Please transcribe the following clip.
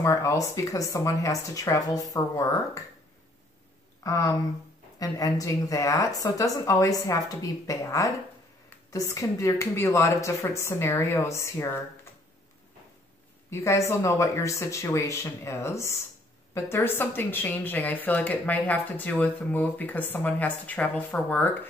Else because someone has to travel for work, and ending that. So it doesn't always have to be bad. There can be a lot of different scenarios here. You guys will know what your situation is, but there's something changing. I feel like it might have to do with the move because someone has to travel for work.